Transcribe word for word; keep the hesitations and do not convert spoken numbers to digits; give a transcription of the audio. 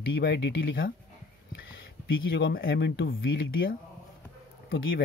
D by D T लिखा, P की जगह हम M into we लिख दिया, क्योंकि।